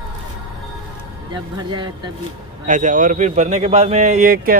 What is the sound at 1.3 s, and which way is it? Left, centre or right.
Speech, centre.